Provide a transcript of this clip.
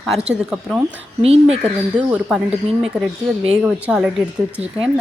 அரைச்சதுக்கப்புறம் meal maker வந்து ஒரு 12 meal maker எடுத்து அது வேக வச்சு ஆல்ரெடி எடுத்து வச்சுருக்கேன்.